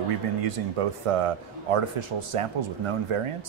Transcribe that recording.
We've been using both artificial samples with known variants.